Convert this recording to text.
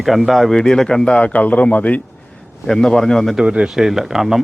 കണ്ട ആ വീഡിയോയിൽ കണ്ട ആ കളറ് മതി എന്ന് പറഞ്ഞ് വന്നിട്ട് ഒരു രക്ഷയില്ല. കാരണം